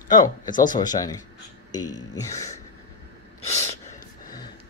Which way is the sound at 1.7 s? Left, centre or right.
Left.